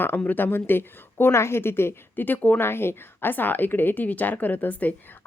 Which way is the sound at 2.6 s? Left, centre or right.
Left.